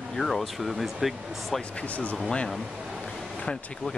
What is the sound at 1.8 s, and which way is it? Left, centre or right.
Speech, left.